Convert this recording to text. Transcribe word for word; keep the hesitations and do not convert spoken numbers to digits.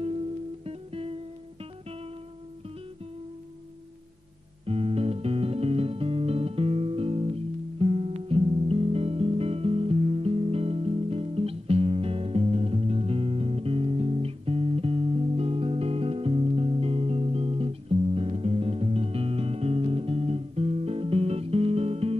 (no speech)